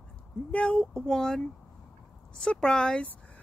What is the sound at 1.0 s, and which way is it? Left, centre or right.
Speech, centre.